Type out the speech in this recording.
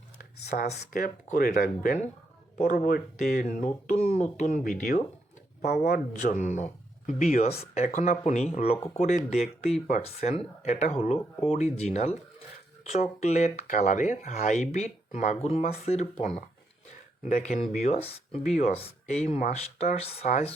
Subscribe করে রাখবেন পরবর্তী নতুন নতুন ভিডিও পাওয়ার জন্য। বিয়স, এখন আপনি লক্ষ্য করে দেখতেই পারছেন, এটা হলো অরিজিনাল চকলেট কালারের হাইব্রিড মাগুর মাছের পোনা। দেখেন বিয়স, এই মাছটার সাইজ।